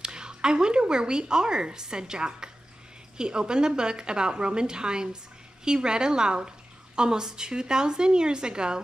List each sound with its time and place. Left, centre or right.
0.0 s a woman's voice: right